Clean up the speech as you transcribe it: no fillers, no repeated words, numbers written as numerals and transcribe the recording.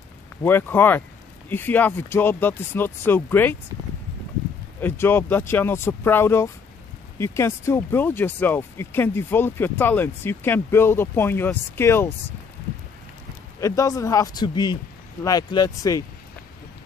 Work hard. If you have a job that is not so great, a job that you are not so proud of, you can still build yourself. You can develop your talents. You can build upon your skills. It doesn't have to be like, let's say,